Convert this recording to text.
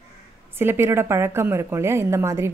சில பேரோட பழக்கம் இருக்கும் இல்லையா, இந்த மாதிரி.